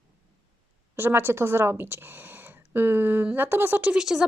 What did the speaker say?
Że macie to zrobić. Natomiast oczywiście.